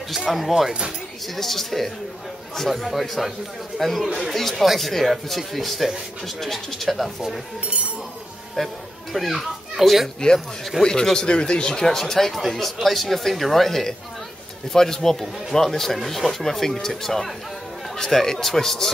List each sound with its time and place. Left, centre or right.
0.1 s speech: centre
7.6 s speech: right
8.6 s a child's voice: centre
10.8 s speech: centre